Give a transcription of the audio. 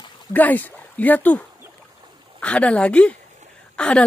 Guys, lihat tuh. Ada lagi. Ada.